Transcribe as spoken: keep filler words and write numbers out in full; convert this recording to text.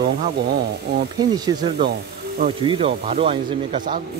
조용하고 어, 편의시설도 어, 주위로 바로 아니습니까? 싹.